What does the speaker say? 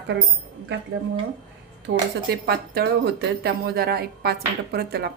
साखर घातल्यामुळं थोडंसं ते पातळ होतं, त्यामुळं जरा एक 5 मिनटं परत त्याला.